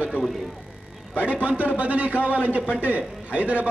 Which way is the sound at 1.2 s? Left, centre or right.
Right.